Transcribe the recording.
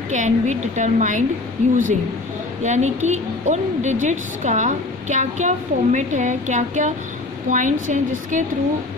Can be determined using, यानी कि उन डिजिट्स का क्या क्या फॉर्मेट है, क्या क्या पॉइंट्स हैं जिसके थ्रू।